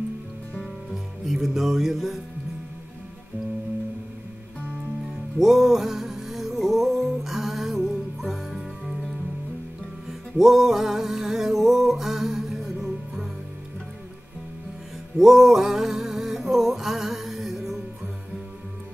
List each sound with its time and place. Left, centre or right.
1.2 s music: centre
5.4 s music: centre
10.3 s music: centre
15.1 s music: centre